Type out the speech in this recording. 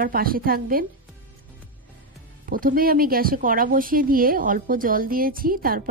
পাশে থাকবেন। প্রথমেই আমি গ্যাসে কড়া বসিয়ে দিয়ে অল্প জল দিয়েছি, তারপর।